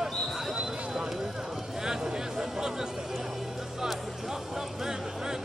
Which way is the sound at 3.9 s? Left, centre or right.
Centre.